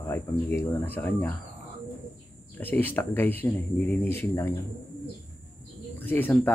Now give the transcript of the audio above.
Baka ipamigay ko na lang sa kanya. Kasi stock guys yun eh. Lilinisin lang yun. Kasi isang